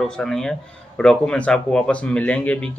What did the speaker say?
भरोसा नहीं है, डॉक्यूमेंट्स आपको वापस मिलेंगे भी।